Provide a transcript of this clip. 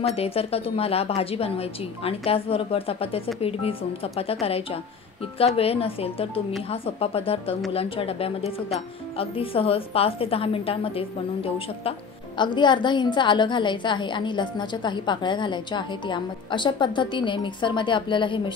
मध्ये जर का तुम्हाला भाजी बनवायची आणि त्याचबरोबर चपात्याचं पीठ भिजवून चपात्या करायच्या इतका वेळ नसेल तर तुम्ही हा सोपा पदार्थ मुलांच्या डब्यामध्ये सुद्धा अगदी सहज 5 ते 10 मिनिटांमध्येच बनवून देऊ शकता. अगदी अर्धा इंच आलं घालायचं आहे आणि लसणाच्या काही पाकळ्या घालायच्या आहेत यामध्ये. अशा पद्धतीने मिक्सरमध्ये आपल्याला हे